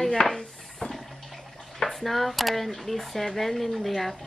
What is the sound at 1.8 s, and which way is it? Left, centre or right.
Speech, centre.